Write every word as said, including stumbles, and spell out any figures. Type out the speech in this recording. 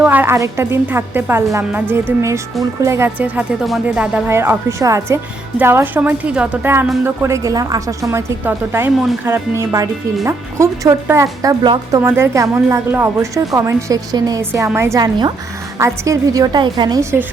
আর আরেকটা দিন থাকতে পারলাম না, যেহেতু মেয়ের স্কুল খুলে গেছে, সাথে তোমাদের দাদা ভাইয়ের অফিসও আছে। যাওয়ার সময় ঠিক যতটাই আনন্দ করে গেলাম, আসার সময় ঠিক ততটাই মন খারাপ নিয়ে বাড়ি ফিরলাম। খুব ছোট্ট একটা ব্লগ, তোমাদের কেমন লাগলো অবশ্যই কমেন্ট সেকশনে এসে আমায় জানিও। আজকের ভিডিওটা এখানেই শেষ।